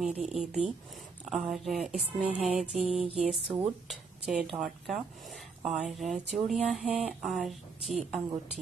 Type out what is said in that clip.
मेरी ईदी। और इसमें है जी ये सूट जे डॉट का, और चूड़ियाँ हैं और जी अंगूठी।